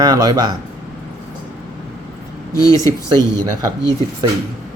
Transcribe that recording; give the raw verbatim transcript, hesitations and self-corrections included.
ห้าร้อยบาท ยี่สิบสี่นะครับยี่สิบสี่